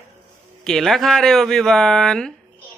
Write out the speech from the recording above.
केला खा रहे हो विवान?